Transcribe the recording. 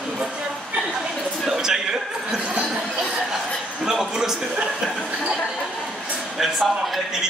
Tak percaya? Kenapa kurus ke? And some of the activities.